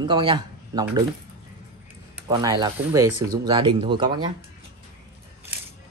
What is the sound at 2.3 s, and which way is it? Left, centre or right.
Speech, centre.